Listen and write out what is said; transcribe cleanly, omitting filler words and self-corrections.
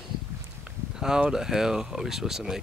How the hell are we supposed to make